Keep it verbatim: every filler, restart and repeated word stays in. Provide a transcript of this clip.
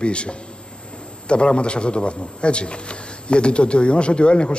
Τα πράγματα σε αυτό το βαθμό. Έτσι. Γιατί το, το γεγονός ότι ο έλεγχος